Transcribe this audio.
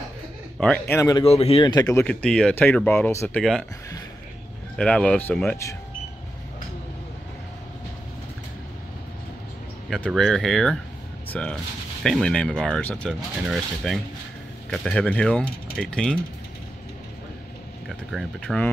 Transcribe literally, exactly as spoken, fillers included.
All right, and I'm gonna go over here and take a look at the uh, tater bottles that they got that I love so much. Got the Rare Hair. It's a family name of ours. That's an interesting thing. Got the Heaven Hill eighteen. Got the Grand Patron.